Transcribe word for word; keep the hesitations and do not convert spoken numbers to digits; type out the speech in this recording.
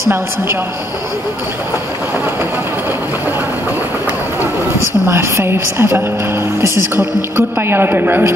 Elton John. It's one of my faves ever. This is called Goodbye Yellow Brick Road.